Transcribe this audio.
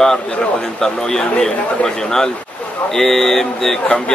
De representarlo bien a nivel internacional, de cambiar.